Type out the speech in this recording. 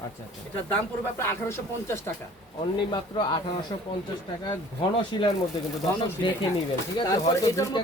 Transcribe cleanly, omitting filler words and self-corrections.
আচ্ছা আচ্ছা। এটার দাম পড়বে আপনার 1850 টাকা। অনলি মাত্র 1850 টাকা, ঘন শিলার মধ্যে কিন্তু দর্শক দেখে নেবেন, ঠিক আছে? হয়তো তারপর এটার দুইটা।